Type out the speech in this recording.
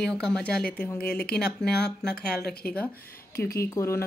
का मज़ा लेते होंगे, लेकिन अपना अपना ख्याल रखिएगा क्योंकि कोरोना।